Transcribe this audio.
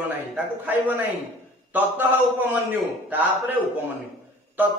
ନାହିଁ, ତାକୁ ଖାଇବ ନାହିଁ। ତତଃ ଉପମନ୍ୟୁ, ତାପରେ ଉପମନ୍ୟୁ।